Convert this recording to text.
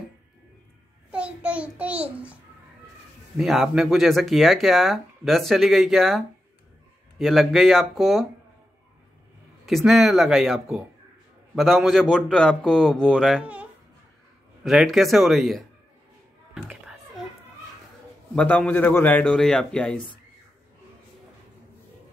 नहीं, आपने कुछ ऐसा किया क्या? डस्ट चली गई क्या? ये लग गई आपको? किसने लगाई आपको? बताओ मुझे। बहुत आपको वो हो रहा है, रेड कैसे हो रही है? बताओ मुझे। देखो रेड हो रही है आपकी आईज।